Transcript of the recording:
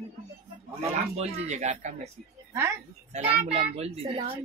सलाम बोल दीजिएगा आपका मैसेज। सलाम बुलाम बोल दीजिए।